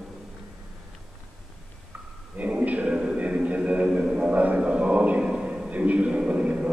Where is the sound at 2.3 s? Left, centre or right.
Right.